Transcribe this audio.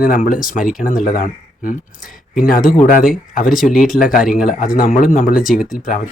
നമ്മൾ സ്മരിക്കണം എന്നുള്ളതാണ്. പിന്നെ അതുകൂടാതെ അവർ ചൊല്ലിയിട്ടുള്ള കാര്യങ്ങൾ അത് നമ്മളും നമ്മളുടെ ജീവിതത്തിൽ.